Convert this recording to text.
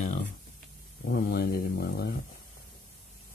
Now, one of them landed in my lap.